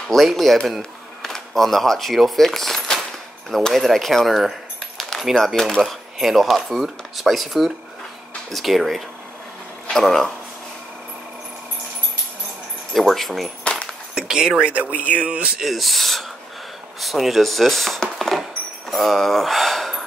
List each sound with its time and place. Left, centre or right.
0.1 s speech: centre
0.7 s a sound: centre
3.7 s speech: centre
12.9 s speech: centre
14.1 s speech: centre
14.7 s speech: right
15.6 s speech: centre
18.4 s keys jangling: centre